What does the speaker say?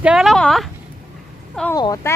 เจอแล้วเหรอ โอ้โหแต้